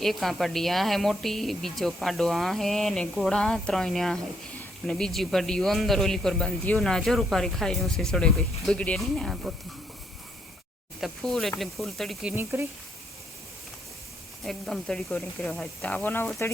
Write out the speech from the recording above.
એક આ પાડી આ હે મોટી, બીજો પાડો આ હે ને ઘોડા ત્રણ આ હે અને બીજી પાડી અંદર ઓલી પર બાંધ્યો ના જરૂર પારી ખાઈ ઉસે સડે ગઈ, બગડે નહીં ને આ પોતે. તો ફૂલ એટલે ફૂલ તડકી નીકળી, એકદમ તડકો નીકળ્યો હોય તો આવો નવો તડકો.